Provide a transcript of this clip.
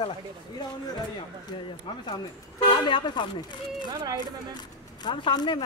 Ma'am सामने, ma'am यहाँ पे सामने, मैम राइट में, मैम सामने।